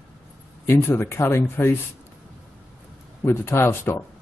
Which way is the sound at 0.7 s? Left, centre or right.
Left.